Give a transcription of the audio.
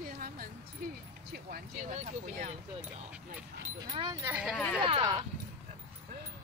他们去玩，结果他不要。颜色，你知道奶茶。啊，奶茶。